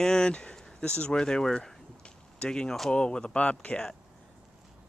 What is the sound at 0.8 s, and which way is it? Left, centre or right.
Speech, left.